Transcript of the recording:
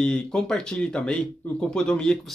E compartilhe também o Colpotomia que